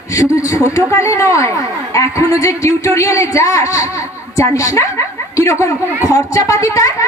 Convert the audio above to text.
শুধু ছোটকালে নয়, এখনো যে টিউটোরিয়ালে যাস, জানিস না কিরকম খরচাপাতি তার?